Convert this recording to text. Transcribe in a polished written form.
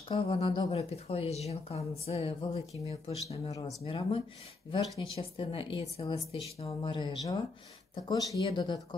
Вона добре підходить жінкам з великими пишними розмірами. Верхня частина із еластичного мережива. Також є додаткова.